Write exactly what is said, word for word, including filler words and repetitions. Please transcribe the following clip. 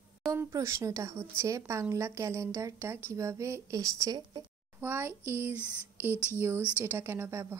প্রথম প্রশ্নটা হচ্ছে, বাংলা ক্যালেন্ডারটা কিভাবে এসছে? Why is it used? এটা কেন ব্যবহার?